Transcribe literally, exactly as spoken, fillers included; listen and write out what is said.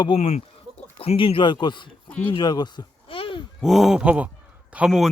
보면 굶긴 줄 알겠어. 굶긴 줄 알겠어. 와, 봐봐. 다 먹었.